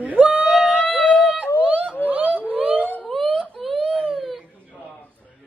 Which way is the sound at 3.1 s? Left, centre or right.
Centre.